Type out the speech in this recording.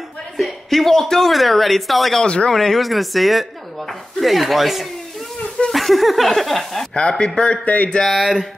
What is it? He walked over there already. It's not like I was ruining it. He was going to see it. No, he wasn't. Yeah, he was. Happy birthday, Dad.